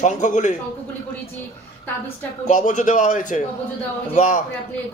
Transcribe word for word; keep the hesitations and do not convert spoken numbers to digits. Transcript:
শঙ্খগুলি। শঙ্খগুলি পরিয়েছি, তাবিজটা পরিয়েছি, কবচ দেওয়া হয়েছে। কবচ দেওয়া হয়েছে। বাহ। তারপরে আপনি।